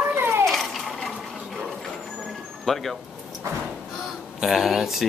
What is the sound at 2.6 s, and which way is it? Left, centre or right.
Speech, centre.